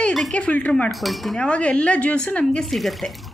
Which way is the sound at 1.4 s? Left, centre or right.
Centre.